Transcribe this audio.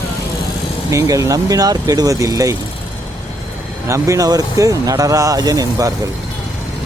நீங்கள் நம்பினார் கெடுவதில்லை, நம்பினவர்க்கு நடராஜன் என்பார்கள்.